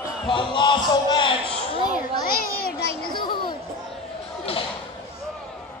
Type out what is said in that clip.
Colossal match. Dinosaur.